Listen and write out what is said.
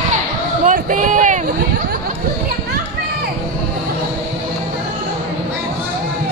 Tim.